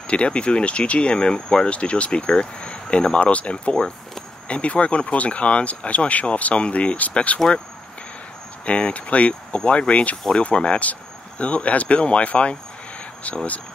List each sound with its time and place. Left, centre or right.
0.0 s speech: left
8.6 s speech: left